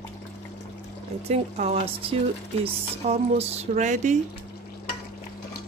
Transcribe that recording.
I think our stew is almost ready.